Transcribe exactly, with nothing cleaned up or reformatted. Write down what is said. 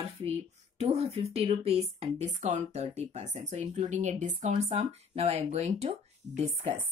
P two hundred fifty rupees and discount thirty percent. So including a discount sum, now I am going to discuss.